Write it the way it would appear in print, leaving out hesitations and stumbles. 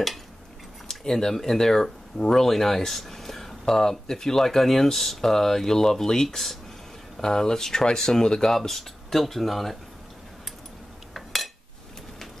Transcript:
In them, and they're really nice. If you like onions, you'll love leeks. Let's try some with a gob of Stilton on it.